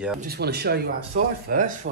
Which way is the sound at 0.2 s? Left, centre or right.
Right.